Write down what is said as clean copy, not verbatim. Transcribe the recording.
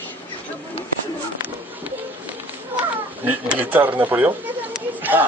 Militar Napoléon?